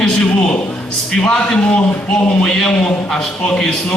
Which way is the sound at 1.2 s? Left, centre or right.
Left.